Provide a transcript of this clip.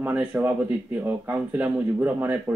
রহমানের সভাপতিত্বে ও কাউন্সিলর মুজিবুর রহমানের।